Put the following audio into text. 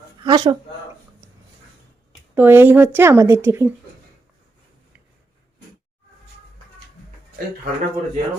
আসো। তো এই হচ্ছে আমাদের টিফিন। ঠান্ডা পড়েছে।